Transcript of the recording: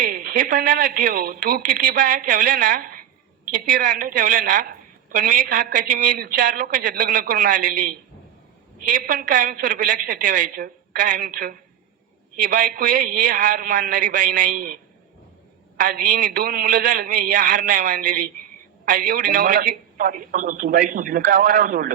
हे पण ना ठेव. तू किती बाया ठेवल्या ना, किती रांडा ठेवल्या ना, पण मी एक हक्काची, मी चार लोकांच्यात लग्न करून आलेली. हे पण कायमस्वरूपी लक्षात ठेवायचं कायमचं. ही बायको आहे, ही हार मानणारी बाई नाहीये. आज हिने दोन मुलं झालं, मी ही हार नाही मानलेली. आज एवढी नवऱ्याची तू बाईक होती का वारावर सोडलं?